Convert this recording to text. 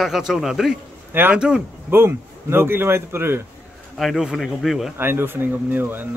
Hij gaat zo naar 3. Ja. En toen? Boom. 0 km per uur. Eindoefening opnieuw, hè? Eindoefening opnieuw. En